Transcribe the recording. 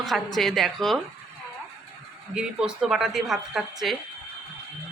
খাচ্ছে দেখো, গিরি পোস্ত বাটা দিয়ে ভাত খাচ্ছে।